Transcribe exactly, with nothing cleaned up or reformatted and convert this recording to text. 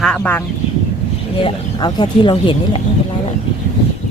ระบัง เนี่ยเอาแค่ที่เราเห็นนี่แหละไม่เป็นไรละ